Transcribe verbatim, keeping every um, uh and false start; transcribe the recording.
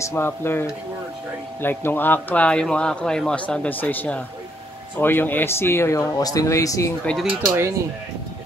Muffler. Like nung Akra, yung mga Akra, yung mga standard size niya. Or yung S C, o yung Austin Racing. Pwede rito, any.